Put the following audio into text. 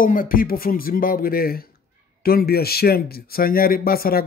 My people from Zimbabwe there, don't be ashamed. Sanyare basa.